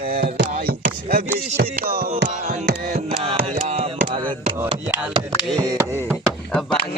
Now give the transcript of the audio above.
বেড়াই, বৃষ্টি তো মানে না আমার দয়াল রে।